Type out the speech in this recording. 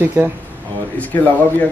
ठीक है। और इसके अलावा भी।